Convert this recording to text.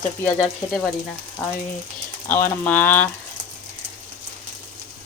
পেঁয়াজ আর খেতে পারি না আমি, আমার মা।